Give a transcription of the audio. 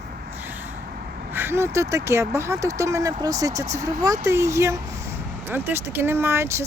Ну, то таке. Багато хто мене просить оцифрувати її. Теж таки немає часу.